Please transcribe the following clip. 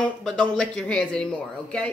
But don't lick your hands anymore, okay?